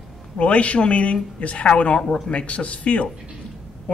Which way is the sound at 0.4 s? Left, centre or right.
Left.